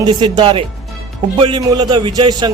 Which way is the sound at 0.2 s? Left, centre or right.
Centre.